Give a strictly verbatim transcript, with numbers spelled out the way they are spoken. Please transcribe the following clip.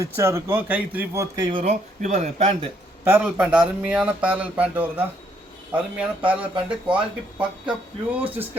ரிச்சாக இருக்கும். கை three fourth கை வரும். இது பாருங்க, pant, barrel pant. அருமையான பேரல் பேண்ட் வரும் தான். அருமையான barrel pant, quality பக்க பியூர் சிஸ்க.